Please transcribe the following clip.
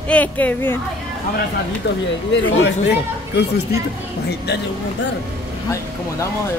Es que bien. Abrazaditos, bien. Y de con susto. Con sustito. Ay, ya llegó a montar. Ay, como andamos.